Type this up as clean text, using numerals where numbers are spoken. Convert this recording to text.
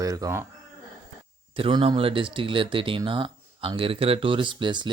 போயிருக்கோம். திருவண்ணாமலை டிஸ்ட்ரிக்டில் எடுத்துக்கிட்டிங்கன்னா அங்கே இருக்கிற டூரிஸ்ட் பிளேஸ்லேயே.